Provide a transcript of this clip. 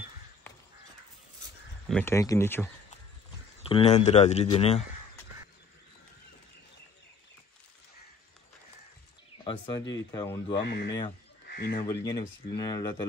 مٹھائی کنی چو۔ چلنے ادھر حاضری دینے آں۔ اساں جی اتھے ہن دعا منگنے آں، انہاں ولیاں نے وسیلے نال اللہ تعالیٰ۔